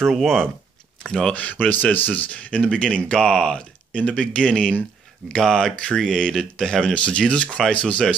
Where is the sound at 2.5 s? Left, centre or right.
Left.